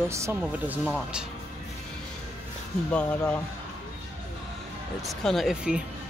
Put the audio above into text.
Some of it is not. But it's kind of iffy.